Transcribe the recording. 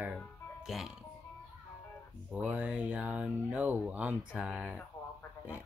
Gang. Boy, y'all know I'm tired. And